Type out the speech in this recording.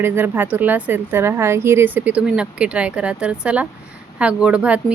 जर भात उरला असेल तर ही रेसिपी तुम्ही नक्की ट्राय करा. तर चला, हा गोड भात मी.